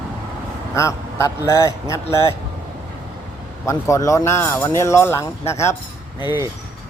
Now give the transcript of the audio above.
อ้าวตัดเลยงัดเลย วันก่อนล้อหน้า วันนี้ล้อหลังนะครับ นี่